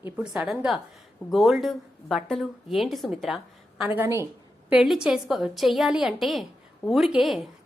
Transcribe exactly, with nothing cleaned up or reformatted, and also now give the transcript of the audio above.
ఇప్పుడు సడన్గా గోల్డ్ బట్టలు ఏంటి సుమిత్ర అనగానే, పెళ్లి చేసుకో చెయ్యాలి అంటే ఊరికే.